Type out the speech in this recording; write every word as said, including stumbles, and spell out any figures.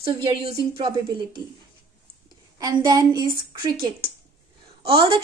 So we are using probability. And then is cricket. All the